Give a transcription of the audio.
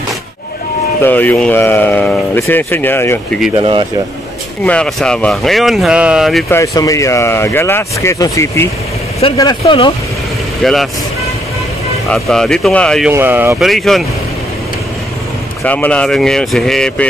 Ito yung lisensya niya, yun, kikita na nga siya. Mga kasama. Ngayon, dito tayo sa may Galas, Quezon City. Sir, Galas to, no? Galas. At dito nga ay yung operation. Kasama natin ngayon si Hepe.